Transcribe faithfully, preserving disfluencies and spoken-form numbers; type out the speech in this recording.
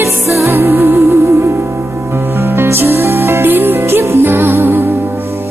Rằng cho đến kiếp nào.